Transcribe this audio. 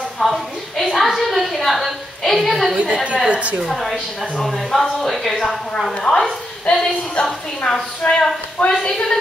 Part is as you're looking at them, if you're looking at the coloration that's on their muzzle, it goes up around their eyes, then this is a female Strayer. Whereas if you're